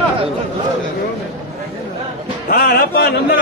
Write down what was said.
हाँ, number.